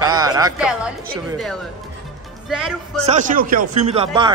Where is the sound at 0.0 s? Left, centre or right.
Centre.